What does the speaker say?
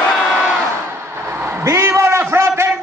¡Viva la fraternidad!